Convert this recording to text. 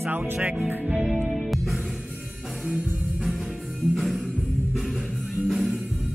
Sound check.